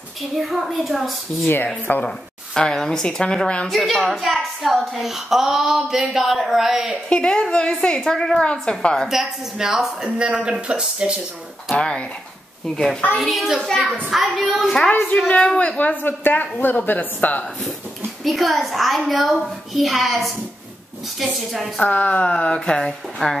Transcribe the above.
Can you help me draw? Yes, hold on. All right, let me see. Turn it around so far. You're doing Jack Skellington. Oh, Ben got it right. He did? Let me see. Turn it around so far. That's his mouth, and then I'm going to put stitches on it. All right. You go for it. I knew How did you know it was with that little bit of stuff? Because I know he has stitches on his Oh, okay. All right.